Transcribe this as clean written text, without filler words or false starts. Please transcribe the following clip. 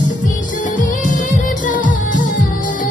কিশোরের প্রাণ।